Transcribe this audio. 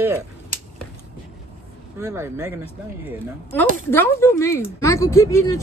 Yeah. We're like Megan Thee Stallion here, no? Oh, don't do me. Michael, keep eating the